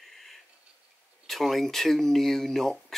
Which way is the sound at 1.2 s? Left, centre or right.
Centre.